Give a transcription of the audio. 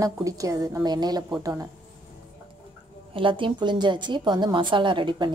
குடிக்காது நம்ம எண்ணெயில் போட்டோன்னே. எல்லாத்தையும் புழிஞ்சாச்சு. இப்போ வந்து மசாலா ரெடி பண்ணி.